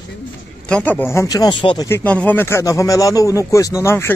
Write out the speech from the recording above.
Então tá bom, vamos tirar umas fotos aqui que nós não vamos entrar, nós vamos lá no coisa, senão nós vamos chegar.